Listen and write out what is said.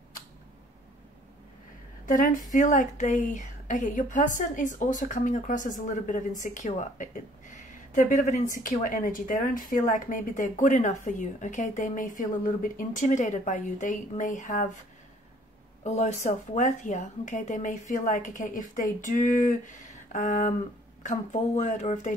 They don't feel like they... Okay, your person is also coming across as a little bit of insecure. They're a bit of an insecure energy. They don't feel like maybe they're good enough for you, okay? They may feel a little bit intimidated by you. They may have low self-worth here, okay? They may feel like, okay, if they do come forward, or if they